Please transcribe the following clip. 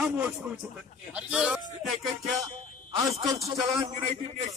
خاموش روٗزِتھ کینٛہہ۔ یِتھَے کٔنۍ کیٛاہ آز کل چھُ چلان یونایٹڈ نیشن۔